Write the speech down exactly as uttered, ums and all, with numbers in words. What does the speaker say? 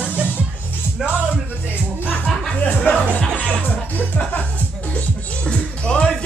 Not under the table. Oh, he's